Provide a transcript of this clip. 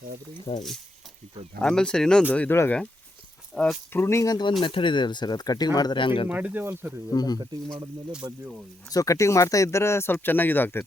ಆಮೇಲೆ ಸರ್, ಇನ್ನೊಂದು ಇದ್ರೊಳಗೆ ಪ್ರೂನಿಂಗ್ ಅಂತ ಒಂದು ಮೆಥಡ್ ಇದೆ ಅಲ್ಲ ಸರ್, ಅದು ಕಟಿಂಗ್ ಮಾಡಿದ್ರೆ ಹೆಂಗೆ? ಮಾಡಿದೇವಲ್ಲ ಸರ್, ಇವೆಲ್ಲ ಕಟಿಂಗ್ ಮಾಡಿದ್ಮೇಲೆ ಬಂದೀವು. ಸೊ ಕಟಿಂಗ್ ಮಾಡ್ತಾ ಇದ್ದರೆ ಸ್ವಲ್ಪ ಚೆನ್ನಾಗಿ ಇದು ಆಗ್ತೈತೆ.